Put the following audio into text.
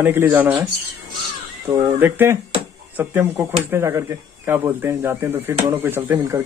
के लिए जाना है, तो देखते हैं सत्यम को खोजते हैं जाकर के, क्या बोलते हैं, जाते हैं तो फिर दोनों को चलते हैं मिलकर।